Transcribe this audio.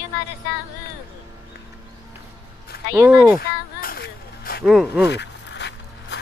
ゆまるさんうん。さゆまるさんうんうん。うんうん。